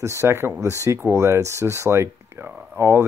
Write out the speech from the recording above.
the sequel that it's just like all